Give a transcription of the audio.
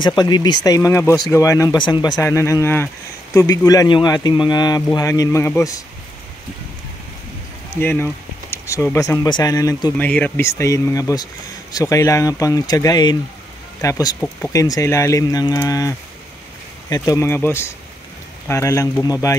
Sa pagbibistay mga boss, gawa ng basang-basa na ng tubig ulan yung ating mga buhangin mga boss. Yan oh. So basang-basa na ng tubig, mahirap bistayin mga boss. So kailangan pang tiyagain tapos pukpukin sa ilalim ng eto mga boss, para lang bumaba.